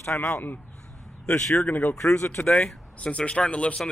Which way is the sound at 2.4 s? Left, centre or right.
Centre.